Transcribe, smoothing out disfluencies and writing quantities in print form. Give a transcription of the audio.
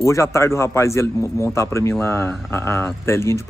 Hoje à tarde o rapaz ia montar pra mim lá a telinha de